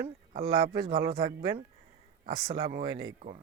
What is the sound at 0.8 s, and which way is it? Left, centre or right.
Speech, right.